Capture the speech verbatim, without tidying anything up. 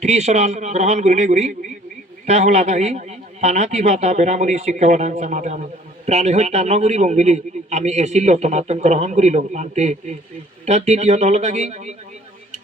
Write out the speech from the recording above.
ত্রিশরণ গ্রহণ করিনে গুরি তা হলা দাহি পানাতি পাতা বেরামণি শিক্ষাবাদান সমাধান প্রাণী হত্যা নগরী বঙ্গিলি আমি এসিল তোমাতন গ্রহণ করিল মানতে। তার দ্বিতীয়ত হল কি?